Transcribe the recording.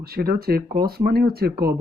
সেটা হচ্ছে কস মানে হচ্ছে কবর।